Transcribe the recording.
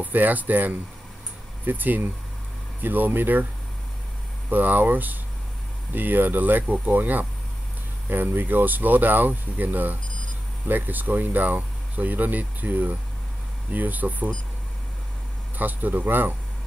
Fast than 15 kilometer per hours, the leg will going up, and we go slow down, you can the leg is going down, so you don't need to use the foot touch to the ground.